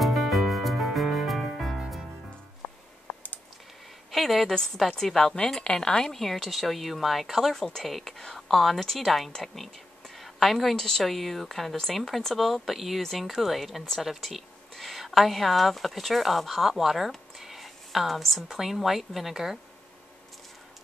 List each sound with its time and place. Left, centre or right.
0.0 s music: centre
2.6 s music: left
4.1 s a woman's voice: centre
4.9 s a woman's voice: centre